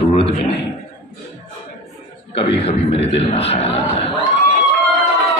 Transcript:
जरूरत भी नहीं। कभी कभी मेरे दिल में ख्याल आता है।